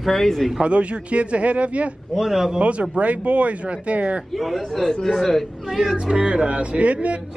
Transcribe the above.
Crazy. Are those your kids ahead of you? One of them. Those are brave boys right there. Oh, this is a kid's paradise here. Isn't it?